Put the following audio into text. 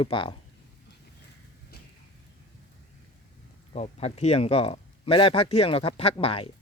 รือเปล่า ก็พักเที่ยงก็ไม่ได้พักเที่ยงหรอกครับ พักบ่าย